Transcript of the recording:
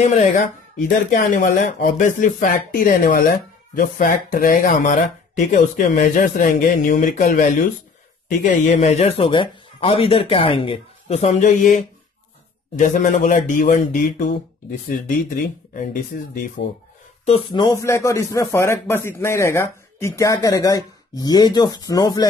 रहेगा। इधर क्या आने वाला है, ऑब्वियसली फैक्ट ही रहने वाला है, जो फैक्ट रहेगा हमारा, ठीक है, उसके मेजर्स रहेंगे, न्यूमेरिकल वैल्यूज, ठीक है, ये मेजर्स हो गए। अब इधर क्या आएंगे, तो समझो ये जैसे मैंने बोला D1 D2, this is D3 and this is D4। तो स्नोफ्लेक और इसमें फर्क बस इतना ही रहेगा कि क्या करेगा ये जो स्नोफ्लेक।